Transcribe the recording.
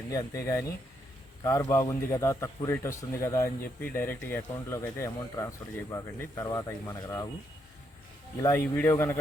అంతేగాని కారు బాగుంది కదా, తక్కువ రేట్ వస్తుంది కదా అని చెప్పి డైరెక్ట్గా అకౌంట్లోకి అయితే అమౌంట్ ట్రాన్స్ఫర్ చేయబాకండి, తర్వాత అవి మనకు రావు. ఇలా ఈ వీడియో కనుక.